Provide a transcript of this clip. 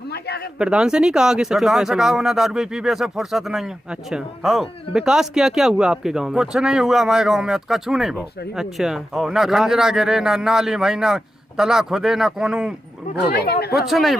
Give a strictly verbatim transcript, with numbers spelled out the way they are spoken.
प्रधान से नहीं कहा कि सचिव प्रधान से कहा उन्हें दारू पीबे से फुर्सत नहीं है। अच्छा। हो। विकास क्या क्या हुआ आपके गांव में? कुछ नहीं हुआ हमारे गांव में, कछु नहीं भाव। अच्छा। हो, ना खंजरा गिरे, ना नाली भाई, ना तला खुदे, ना कोनो वो कुछ नहीं।